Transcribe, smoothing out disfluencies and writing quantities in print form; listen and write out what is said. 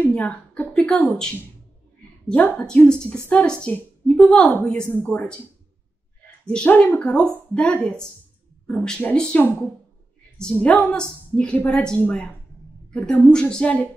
Деревнях, как при Колочине. Я от юности до старости не бывала в уездном городе. Держали мы коров да овец, промышляли семгу. Земля у нас не хлебородимая. Когда мужа взяли